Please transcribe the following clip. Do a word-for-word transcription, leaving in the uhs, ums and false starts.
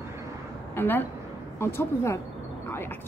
And then on top of that, I actually